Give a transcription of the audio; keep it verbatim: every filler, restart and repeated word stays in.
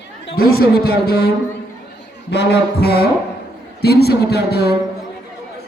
দুইশো মিটার দৌড় বালক খ, তিনশো মিটার দৌড়।